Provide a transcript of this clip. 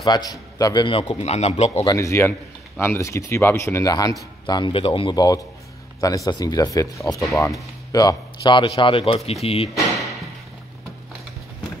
Quatsch. Da werden wir mal gucken, einen anderen Block organisieren. Ein anderes Getriebe habe ich schon in der Hand. Dann wird er umgebaut. Dann ist das Ding wieder fit auf der Bahn. Ja, schade, schade, Golf GTI.